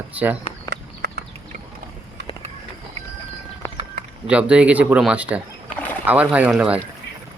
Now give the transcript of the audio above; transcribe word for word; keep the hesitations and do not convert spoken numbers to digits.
বাচ্চা জব্দ হয়ে গেছে পুরো মাছটা। আবার ভাই হলো ভাই।